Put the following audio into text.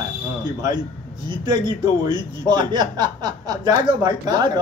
कि भाई जीतेगी तो वही जीतेगी। जाएगा भाई।